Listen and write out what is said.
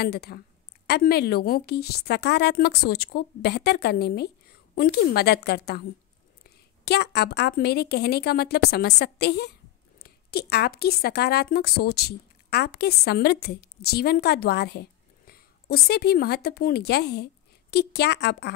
था। अब मैं लोगों की सकारात्मक सोच को बेहतर करने में उनकी मदद करता हूँ। क्या अब आप मेरे कहने का मतलब समझ सकते हैं कि आपकी सकारात्मक सोच ही आपके समृद्ध जीवन का द्वार है। उससे भी महत्वपूर्ण यह है कि क्या अब आप।